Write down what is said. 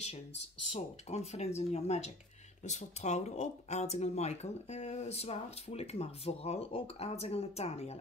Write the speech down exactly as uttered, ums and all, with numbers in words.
Sword, confidence in your magic. Dus vertrouw erop. Aartsengel Michael uh, zwaard voel ik, maar vooral ook aartsengel Nathaniel.